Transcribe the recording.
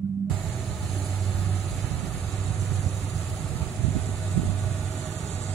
(no speech)